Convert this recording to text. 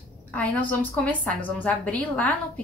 Aí nós vamos começar, nós vamos abrir lá no